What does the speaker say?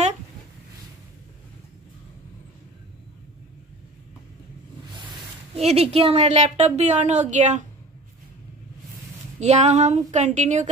ये देखिए हमारा लैपटॉप भी ऑन हो गया। यहाँ हम कंटिन्यू।